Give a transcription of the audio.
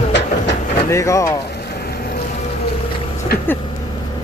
ตอนนี้ก็